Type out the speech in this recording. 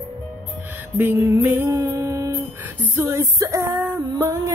Bình minh rồi sẽ mang.